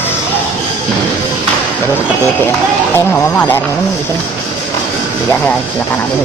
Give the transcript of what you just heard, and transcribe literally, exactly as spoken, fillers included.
Jadi seperti itu ya. Eh, ini ngomong-ngomong ada air minum di sini. Tidak, saya silakan ambil.